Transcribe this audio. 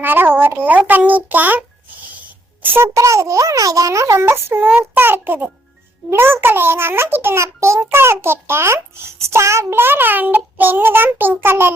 அதனால ஓரளவு பண்ணியிருக்கேன். சூப்பராக இருக்குது. ஆனால் இது ஆனால் ரொம்ப ஸ்மூத்தாக இருக்குது. ப்ளூ கலர் எங்கள் அம்மா கிட்ட நான் பிங்க் கலர் கேட்டேன். Stapler and pen தான் பிங்க் கலர்.